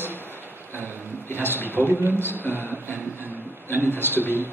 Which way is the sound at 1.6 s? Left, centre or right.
Right.